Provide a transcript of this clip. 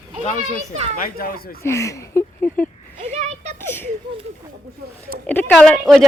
এটা কালার ওই যে।